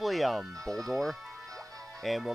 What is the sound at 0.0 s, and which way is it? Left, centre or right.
Speech, centre.